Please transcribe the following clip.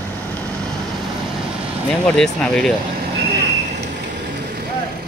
నేను కూడా తీస్తున్నా వీడియో.